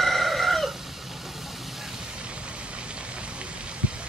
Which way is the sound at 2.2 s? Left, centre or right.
Right.